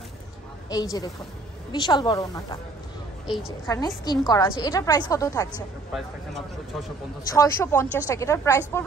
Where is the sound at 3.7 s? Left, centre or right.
Centre.